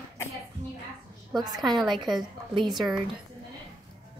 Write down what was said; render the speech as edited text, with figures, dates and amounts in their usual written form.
Looks kind of like a lizard.